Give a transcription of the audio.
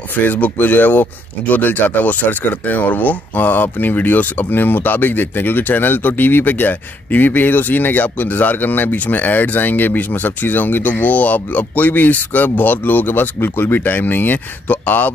Facebook पे जो है वो जो दिल चाहता है वो सर्च करते हैं और वो अपनी वीडियोस अपने मुताबिक देखते हैं, क्योंकि चैनल तो टीवी पे क्या है, टीवी पे यही तो सीन है कि आपको इंतज़ार करना है, बीच में एड्स आएंगे, बीच में सब चीज़ें होंगी, तो वो आप अब कोई भी इसका बहुत लोगों के पास बिल्कुल भी टाइम नहीं है। तो आप।